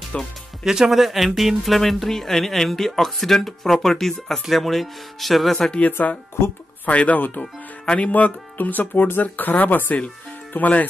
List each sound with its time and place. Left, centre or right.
0.1 s speech: left
0.7 s speech: centre
5.7 s speech: left
7.8 s speech: centre
8.1 s speech: left